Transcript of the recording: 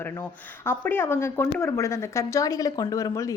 வரணும். அப்படி அவங்க கொண்டு வரும் பொழுது, அந்த கற்ஜாடிகளை கொண்டு வரும்பொழுது.